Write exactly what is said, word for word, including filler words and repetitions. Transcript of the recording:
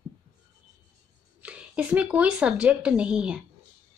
इसमें कोई सब्जेक्ट नहीं है।